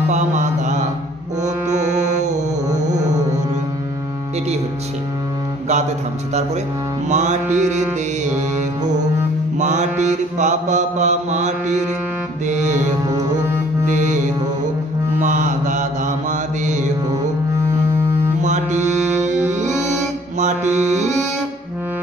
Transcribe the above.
পা মা গা ও তোর, এটি হচ্ছে গাতে থামছে। তারপরে মাটির দেহ, মাটির পা পা পা মাটির দেহ, দেহ মা গা গা মা দেহ, মাটি মাটি।